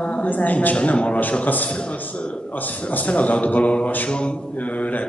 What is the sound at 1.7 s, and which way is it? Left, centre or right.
A man's voice, left.